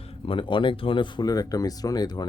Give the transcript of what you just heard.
মানে অনেক ধরনের ফুলের একটা মিশ্রণ এই ধরনের।